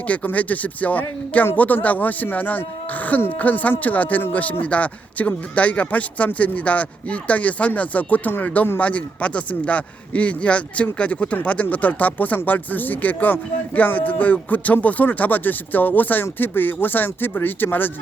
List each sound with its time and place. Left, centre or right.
0.1 s a man's voice: left